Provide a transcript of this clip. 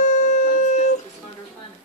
Let's build a smarter planet.